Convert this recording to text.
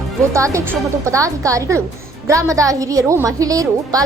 ಬೂತಾಧ್ಯಕ್ಷರು ಮತ್ತು ಪದಾಧಿಕಾರಿಗಳು, ಗ್ರಾಮದ ಹಿರಿಯರು, ಮಹಿಳೆಯರು.